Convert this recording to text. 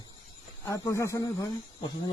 আর প্রশাসনের ভয়। প্রশাসন।